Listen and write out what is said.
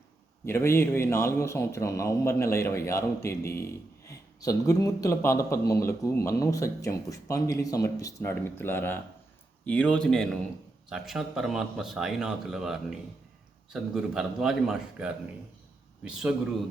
2024వ సంవత్సరం నవంబర్ నెల 26వ తేదీ సద్గురుమూర్తుల పాదపద్మములకు మన్నవ సత్యం పుష్పాంజలి సమర్పిస్తున్నాడు మిత్రులారా. ఈరోజు నేను సాక్షాత్ పరమాత్మ సాయినాథుల వారిని, సద్గురు భరద్వాజ మాస్టర్ గారిని, విశ్వగురు.